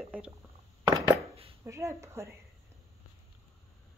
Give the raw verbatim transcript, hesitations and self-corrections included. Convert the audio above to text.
I don't, where did I put it?